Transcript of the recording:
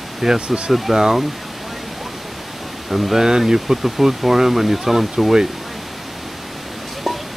He has to sit down, and then you put the food for him and you tell him to wait.